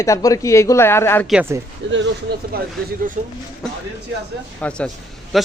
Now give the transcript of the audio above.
তারপরে কি এগুলা আর আর কি আছে? এই যে রসুন আছে, দেশি রসুন, আর এলসি আছে। আচ্ছা আচ্ছা।